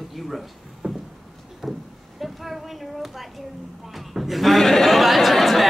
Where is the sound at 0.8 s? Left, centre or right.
Right.